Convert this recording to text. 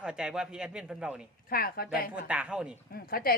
เข้าใจว่าพี่แอดมินเพิ่นเว้านี่ ค่ะ เข้าใจ ดอนปู่ตาเฮานี่ เข้าใจ